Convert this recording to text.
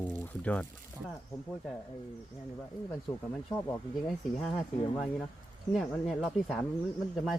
สุดยอด ว่าผมพูดกับไอ้เนี่ยว่าเอ้ยวันศุกร์อะมันชอบออกจริงๆไอ้4554ผมว่าอย่างนี้เนาะเนี่ยมันเนี่ยรอบที่สามมันจะมา